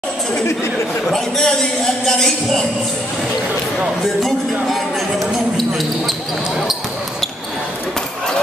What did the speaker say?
Right now, they have got 8 points. They're googling. All right, baby, I'm googling, baby.